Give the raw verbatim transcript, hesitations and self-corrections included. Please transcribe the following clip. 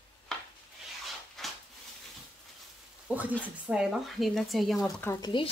وخديت بصيله لأن حتى هي ما بقاتليش.